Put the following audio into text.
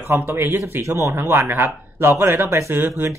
คอมตัวเอง 24 ชั่วโมงทั้งวันนะครับ เราก็เลยต้องไปซื้อพื้น